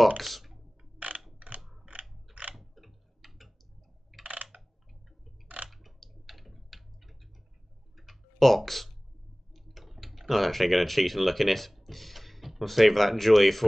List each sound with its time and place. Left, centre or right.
0.2 s speech: centre
0.9 s mechanisms: right
1.6 s mechanisms: centre
2.5 s tick-tock: centre
4.2 s coin: right
5.7 s computer keyboard: centre
7.9 s clicking: centre
9.5 s speech: centre